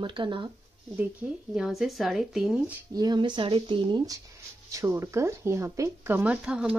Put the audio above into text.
कमर का नाप देखिए, यहाँ से 3.5 इंच, ये हमें 3.5 इंच छोड़कर यहाँ पे कमर था हमारा।